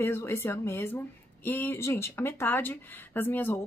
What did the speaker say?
Peso esse ano mesmo. E, gente, a metade das minhas roupas.